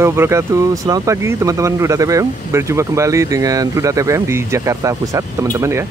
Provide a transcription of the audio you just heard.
Wabarakatuh. Selamat pagi teman-teman Rudat FM. Berjumpa kembali dengan Rudat FM di Jakarta Pusat, teman-teman ya.